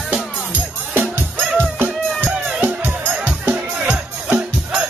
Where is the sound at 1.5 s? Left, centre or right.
Right.